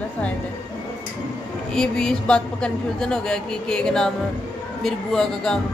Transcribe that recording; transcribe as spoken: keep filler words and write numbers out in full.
शायद है। ये भी इस बात पर कंफ्यूजन हो गया कि के नाम मेरी बुआ का गांव।